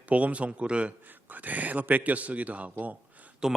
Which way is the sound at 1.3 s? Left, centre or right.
Right.